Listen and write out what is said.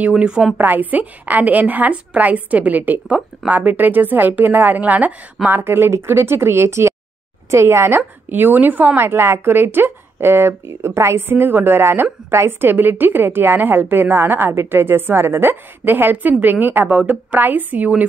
Uniform pricing and enhance price stability. അപ്പം arbitrageurs help ചെയ്യുന്ന കാര്യങ്ങളാണ് മാർക്കറ്റിലെ ലിക്വിഡിറ്റി ക്രിയേറ്റ് ചെയ്യാനും യൂണിഫോം ആയിട്ടുള്ള ആക്യുറേറ്റ് പ്രൈസിങ് കൊണ്ടുവരാനും price stability create ചെയ്യാനും ഹെൽപ്പ് ചെയ്യുന്നതാണ് ആർബിട്രേജേഴ്സ് എന്ന് പറയുന്നത്. They helps in bringing about price.